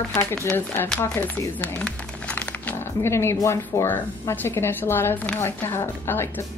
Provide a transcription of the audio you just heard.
Packages of taco seasoning. I'm gonna need one for my chicken enchiladas, and I like to